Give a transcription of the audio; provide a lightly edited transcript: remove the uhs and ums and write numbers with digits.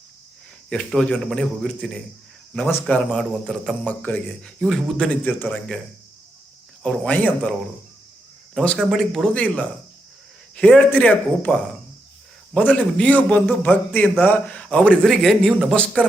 ಎಷ್ಟೋ ಜನ ಮನೆಗೆ ಹೋಗಿರ್ತೀನಿ, ನಮಸ್ಕಾರ ಮಾಡುವಂತಾರೆ ತಮ್ಮ ಮಕ್ಕಳಿಗೆ, ಇವ್ರು ಉದ್ದ ನಿಂತಿರ್ತಾರೆ ಹಂಗೆ, ಅವ್ರು ವಾಯಿ ಅಂತಾರೆ, ಅವರು ನಮಸ್ಕಾರ ಮಾಡ್ಲಿಕ್ಕೆ ಬರೋದೇ ಇಲ್ಲ. ಹೇಳ್ತೀರಿ ಆ ಕೋಪ. ಮೊದಲು ನೀವು ಬಂದು ಭಕ್ತಿಯಿಂದ ಅವರೆದುರಿಗೆ ನೀವು ನಮಸ್ಕಾರ.